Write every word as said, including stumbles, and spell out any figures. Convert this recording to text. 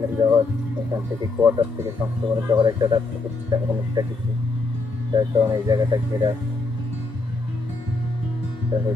যাওয়ার এখান থেকে কোয়ার্টার থেকে শংসাবনে যাওয়ার একটা রাস্তা অনেকটা কিছু, যার কারণে এই জায়গাটা ঘেরা।